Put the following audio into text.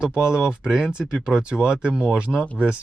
Палива, в принципі, працювати можна.